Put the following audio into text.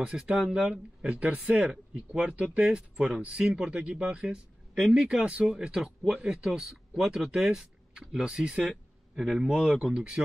Más estándar. El tercer y cuarto test fueron sin portaequipajes. En mi caso, estos cuatro test los hice en el modo de conducción.